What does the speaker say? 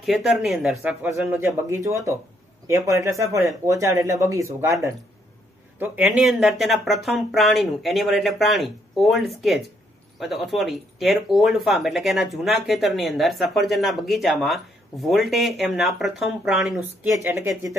ખેતરની અંદર, સફરજનનો જે બગીચો હતો, એપલ એટલે સફરજન, ઓર્ચાર્ડ એટલે બગીચો, ગાર્ડન. તો એની અંદર તેના પ્રથમ પ્રાણીનું, એનિમલ એટલે પ્રાણી, old sketch, sorry, their old farm એટલે કે એના જૂના ખેતરની અંદર, સફરજનના બગીચામાં વોલ્ટે એમના પ્રથમ પ્રાણીનું સ્કેચ એટલે કે ચિત્ર.